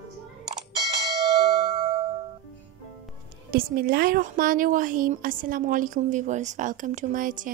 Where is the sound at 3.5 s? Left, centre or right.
Right.